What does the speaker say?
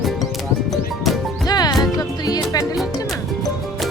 হ্যাঁ, সব তো ইয়ের প্যান্ডেল হচ্ছে না।